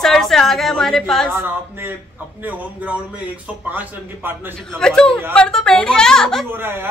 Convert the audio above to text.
Sir से आ गए हमारे पास। यार, आपने अपने होम ग्राउंड में 105 रन की पार्टनरशिप लगवा दी यार। ऊपर तो बैठ गया। हो रहा है।